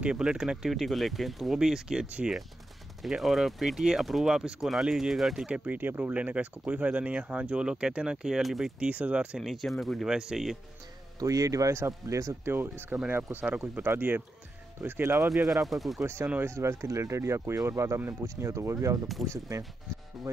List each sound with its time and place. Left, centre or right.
0.0 s speech: centre
5.5 s speech: right
6.1 s speech: right
8.4 s speech: centre
8.7 s speech: right
9.4 s speech: centre
10.0 s speech: centre
11.1 s a man's voice: right
11.7 s speech: right
12.9 s speech: right
15.3 s speech: centre
16.4 s speech: right